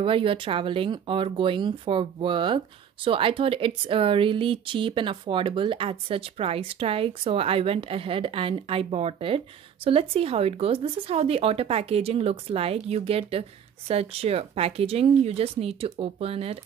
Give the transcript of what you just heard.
You are traveling or going for work. So I thought it's really cheap and affordable at such price tag, so I went ahead and I bought it. So let's see how it goes. This is how the outer packaging looks like. You get such packaging. You just need to open it.